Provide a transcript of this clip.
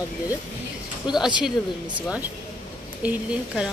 Abilerim. Burada açelyalarımız var. 50.